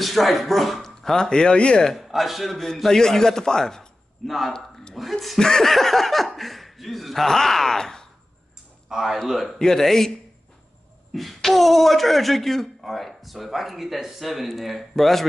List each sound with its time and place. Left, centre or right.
0.0 s speech: centre
1.2 s speech: left
2.0 s speech: centre
2.7 s a man's voice: centre
4.3 s speech: centre
4.6 s a sound: centre
5.4 s speech: centre
8.8 s speech: centre
9.6 s a man's voice: centre
11.1 s speech: centre